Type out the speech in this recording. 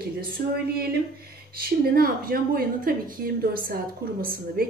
Söyleyelim. Şimdi ne yapacağım? Boyanın tabii ki 24 saat kurumasını bekliyorum.